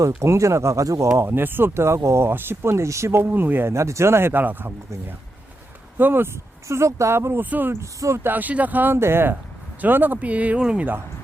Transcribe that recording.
공전화 가가지고 내 수업 들어가고 10분 내지 15분 후에 나한테 전화해달라고 하거든요. 그러면 출석 다 부르고 수업 딱 시작하는데 전화가 삐 울립니다.